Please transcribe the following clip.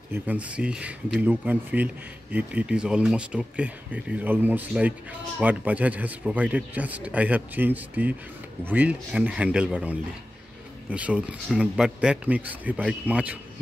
You can see the look and feel. It is almost okay. It is almost like what Bajaj has provided. Just I have changed the wheel and handlebar only. So, but that makes the bike much